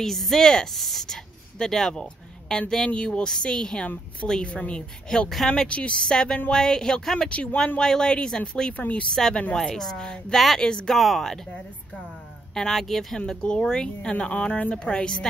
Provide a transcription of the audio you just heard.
Resist the devil, and then you will see him flee from you. He'll come at you seven ways. He'll come at you one way, ladies, and flee from you seven ways. Right. That is God. That is God. And I give him the glory and the honor and the praise.